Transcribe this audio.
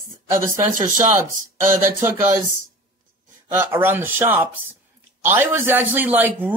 The Spencer Shops that took us around the shops, I was actually like